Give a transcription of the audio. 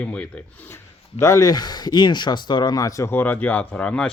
Мити. Далі інша сторона цього радіатора.